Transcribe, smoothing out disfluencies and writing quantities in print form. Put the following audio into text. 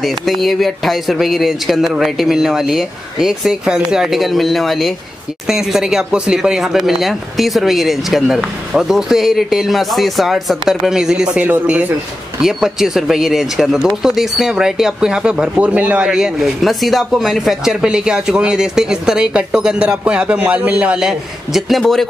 देखते हैं ये भी 28 रुपए की रेंज के अंदर वैरायटी मिलने वाली है। एक से एक फैंसी आर्टिकल मिलने वाली है। देखते हैं इस तरह के आपको स्लीपर यहाँ पे मिल जाए 30 रुपए की रेंज के अंदर। और दोस्तों यही रिटेल में 80, 60, 70 रुपए में इजीली सेल होती है। ये 25 रुपए की रेंज के अंदर। दोस्तों देखते हैं वैरायटी आपको यहाँ पे भरपूर मिलने वाली है। मैं सीधा आपको मैन्युफैक्चर पे लेके आ चुका हूँ। ये देखते हैं इस तरह के कट्टों के अंदर आपको यहाँ पे माल मिलने वाले हैं। जितने बोरे।